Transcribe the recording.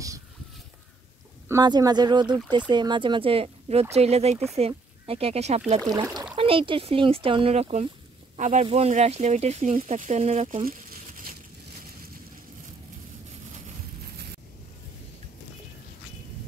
মাঝে মাঝে রোদ উঠতেছে, মাঝে মাঝে রোদ চলে যাইতেছে, একে একে শাপলা তোলা, মানে এইটার ফিলিংসটা অন্যরকম। আবার বোনরা আসলে ওইটার ফিলিংস থাকতে অন্যরকম।